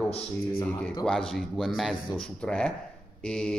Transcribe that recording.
Rossi, che è quasi 2,5 su 3, e